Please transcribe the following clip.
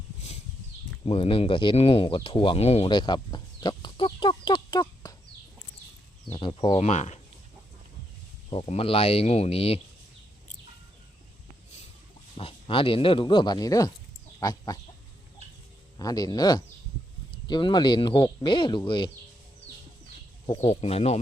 มื้อหนึ่งก็เห็นงูก็ถ่วงงูเลยครับ จ๊อกจ๊อกจ๊อกจ๊อกจ๊อก อยากให้พ่อมา พ่อก็มาไล่งูหนี ไป หาเล่นเด้อลูกเด้อ บัดนี้เด้อ ไป ไป หาเล่นเด้อ เดี๋ยวมันมาเล่นหกเด้ลูกเอ้ย หกหกน่ะเนาะ